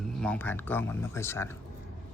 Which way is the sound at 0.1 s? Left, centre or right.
Centre.